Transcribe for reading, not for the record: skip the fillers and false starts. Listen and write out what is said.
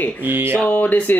Yeah. So this